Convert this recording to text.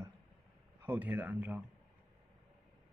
后贴的安装。